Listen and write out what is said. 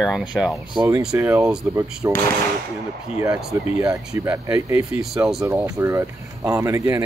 On the shelves. Clothing sales, the bookstore, in the PX, the BX, you bet. AAFES sells it all through it. And again,